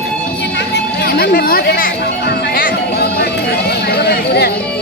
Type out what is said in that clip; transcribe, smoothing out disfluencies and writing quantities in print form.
ให้มันหมด แม่